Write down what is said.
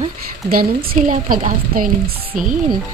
Ganun sila pag after ng scene.